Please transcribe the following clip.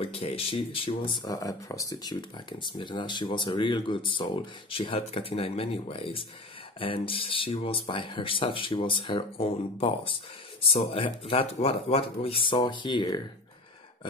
Okay, she was a prostitute back in Smyrna. She was a real good soul. She helped Katina in many ways, and she was by herself. She was her own boss. So that what we saw here.